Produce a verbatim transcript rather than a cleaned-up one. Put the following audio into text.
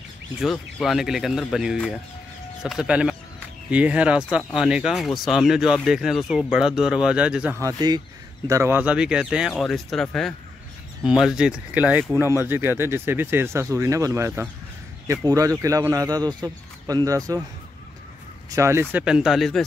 जो पुराने किले के अंदर बनी हुई है। सबसे पहले मैं ये है रास्ता आने का। वो सामने जो आप देख रहे हैं दोस्तों वो बड़ा दरवाज़ा है जिसे हाथी दरवाज़ा भी कहते हैं, और इस तरफ है मस्जिद, किला कूना मस्जिद कहते हैं, जिसे भी शेरशाह सूरी ने बनवाया था। ये पूरा जो किला बनाया था दोस्तों पंद्रह सौ चालीस से पैंतालीस में।